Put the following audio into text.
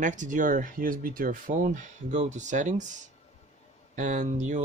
Connected your USB to your phone, go to settings, and you